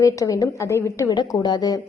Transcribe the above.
நிறைவேற்ற வேண்டும். அதை விட்டுவிடக் கூடாது.